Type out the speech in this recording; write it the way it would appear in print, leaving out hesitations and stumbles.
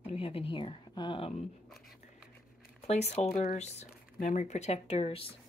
What do we have in here? Placeholders, memory protectors.